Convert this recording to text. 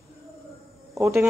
ঔটেঙা।